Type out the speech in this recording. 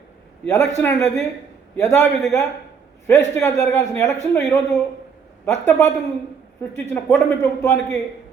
Election అనేది యథావిధిగా శ్రేష్ఠగా జరగాల్సిన ఎలక్షన్లో ఈరోజు రక్తపాతం సృష్టించిన కూటమి ప్రభుత్వానికి.